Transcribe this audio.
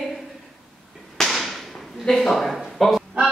Les toca.